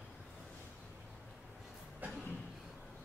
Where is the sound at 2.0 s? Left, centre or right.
Right.